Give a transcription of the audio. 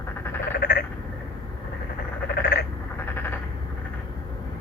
(no speech)